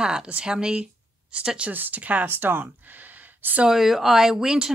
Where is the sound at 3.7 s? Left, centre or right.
Centre.